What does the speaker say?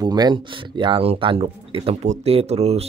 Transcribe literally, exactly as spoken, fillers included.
Kebumen yang tanduk hitam putih terus.